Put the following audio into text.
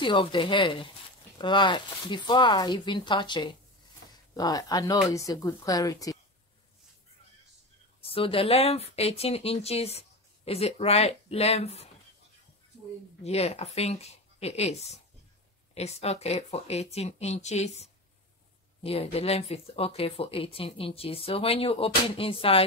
Of the hair, like before I even touch it, like I know it's a good quality. So the length 18 inches, is it right length? Yeah, I think it is. It's okay for 18 inches. Yeah, the length is okay for 18 inches. So when you open inside,